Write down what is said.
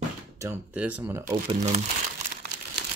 Dump this. I'm going to open them.